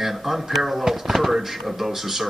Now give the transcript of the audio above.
And unparalleled courage of those who serve.